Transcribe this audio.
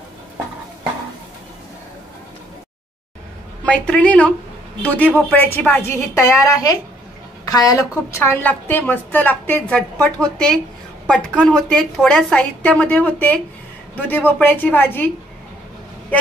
मैत्रिणींनो, दुधी भोपळ्याची भाजी ही तयार आहे. खायला खूप छान लागते, मस्त लागते, झटपट होते, पटकन होते, थोड्या साहित्यामध्ये होते दुधी भोपळ्याची भाजी.